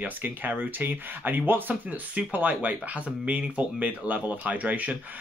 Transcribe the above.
Your skincare routine, and you want something that's super lightweight but has a meaningful mid-level of hydration.